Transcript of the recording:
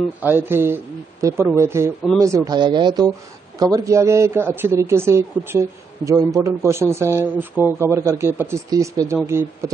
आए थे, पेपर हुए थे, उनमें से उठाया गया है। तो कवर किया गया एक अच्छे तरीके से, कुछ जो इम्पोर्टेंट क्वेश्चंस हैं उसको कवर करके 25-30 पेजों की,